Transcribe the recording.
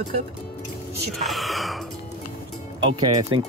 Okay, I think